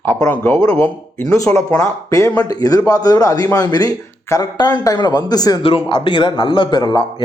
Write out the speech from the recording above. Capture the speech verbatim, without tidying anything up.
அப்புறம் கௌரவம், இன்னும் சொல்ல போனால் பேமெண்ட் எதிர்பார்த்ததை விட அதிகமாக மீறி கரெக்டான டைமில் வந்து சேர்ந்துரும் அப்படிங்கிற நல்ல பேரெல்லாம்.